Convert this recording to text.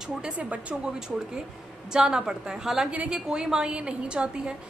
छोटे से बच्चों को भी छोड़ के जाना पड़ता है। हालांकि देखिए, कोई माँ ये नहीं चाहती है।